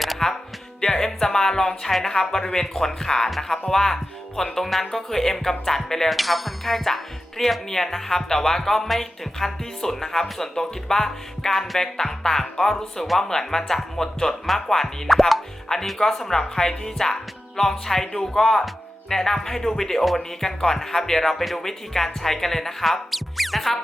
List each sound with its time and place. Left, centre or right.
0.2 s music: centre
0.8 s speech: centre